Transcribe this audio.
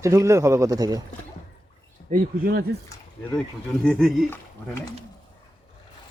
ঢুকলে হবে কোথা থেকে? এই যে খুচুন আছে। খুচুন দিয়ে দেখি ওঠে নাই।